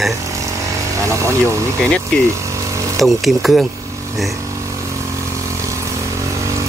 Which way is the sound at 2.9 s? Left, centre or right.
Centre.